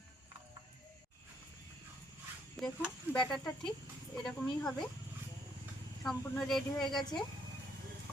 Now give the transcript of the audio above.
দেখুন ব্যাটারটা ঠিক এরকমই হবে, সম্পূর্ণ রেডি হয়ে গেছে।